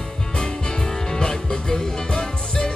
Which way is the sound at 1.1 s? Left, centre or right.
Left.